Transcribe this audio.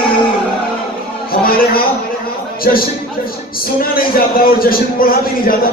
हमारे यहाँ जश्न सुना नहीं जाता और जश्न पढ़ा भी नहीं जाता।